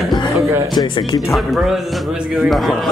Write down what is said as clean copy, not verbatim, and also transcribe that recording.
Okay. Jason, keep talking. Is it Bruce? Is it Bruce going? No.